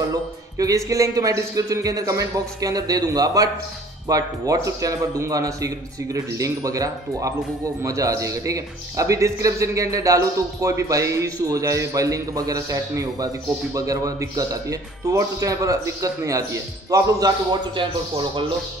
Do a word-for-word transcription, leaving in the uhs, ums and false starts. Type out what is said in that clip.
कर लो, क्योंकि इसकी लिंक तो मैं डिस्क्रिप्शन के अंदर कमेंट बॉक्स के अंदर दे दूंगा, but but WhatsApp channel पर दूंगा ना secret secret link वगैरह, तो आप लोगों को मजा आ जाएगा, ठीक है। अभी डिस्क्रिप्शन के अंदर डालूँ तो कोई भी भाई इशू हो जाए, भाई लिंक वगैरह सेट नहीं हो पाती, कॉपी वगैरह दिक्कत आती है, तो व्हाट्सअप चैनल पर दिक्कत नहीं आती है। तो आप लोग जाकर व्हाट्सअप चैनल पर फॉलो कर लो।